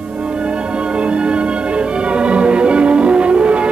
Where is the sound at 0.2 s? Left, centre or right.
Right.